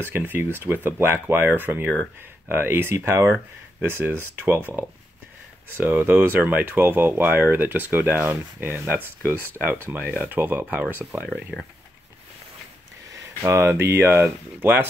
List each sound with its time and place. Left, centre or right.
0.0 s speech: right
13.4 s speech: right
13.7 s speech: right